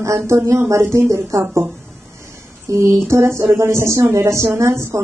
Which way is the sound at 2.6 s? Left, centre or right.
Right.